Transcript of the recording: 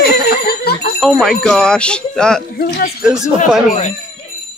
Oh my gosh, that is funny.